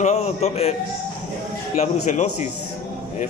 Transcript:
Doctor, la brucelosis.